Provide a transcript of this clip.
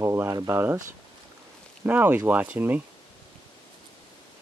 Whole lot about us. Now he's watching me.